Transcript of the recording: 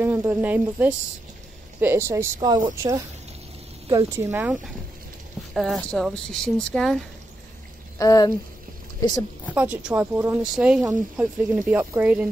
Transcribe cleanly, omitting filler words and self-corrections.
Remember the name of this, but it's a Skywatcher go-to mount. So obviously Synscan. It's a budget tripod, honestly. I'm hopefully going to be upgrading.